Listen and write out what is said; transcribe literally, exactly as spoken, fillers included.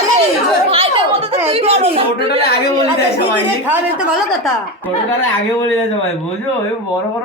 ভাইদের মধ্যে তো তুই বড়। ছোটটারে আগে বলি দেয় সবাই। খাওয়াবে তো ভালো কথা। ছোটটারে আগে বলি দেয় সবাই, বোঝো? ওই বড় বড়।